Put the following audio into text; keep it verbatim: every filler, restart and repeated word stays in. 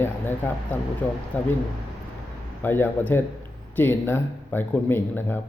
นะครับท่านผู้ชมถ้าวิ่ง ไปยังประเทศจีนนะ ไปคุนหมิงนะครับ